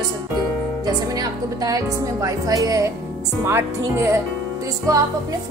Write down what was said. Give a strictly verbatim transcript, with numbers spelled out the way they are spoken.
सकते हो। जैसे मैंने आपको बताया कि इसमें वाईफाई है, स्मार्ट थिंग है, तो इसको आप अपने।